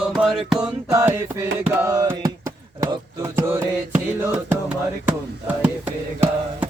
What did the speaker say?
তোমার কোন তায়েফের গায়ে, রক্ত ঝরেছিল তোমার কোন তায়েফের গায়ে।